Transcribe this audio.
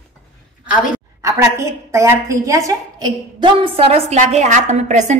આવી આપણા કેક તૈયાર થઈ ગયા છે. એકદમ સરસ લાગે. આ તમે પ્રેઝન્ટ.